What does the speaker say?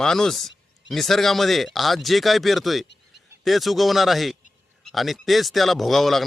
माणूस निसर्गामध्ये आज जे काय पेरतोय तेच उगवणार आहे आणि तेच त्याला भोगावं लागणार.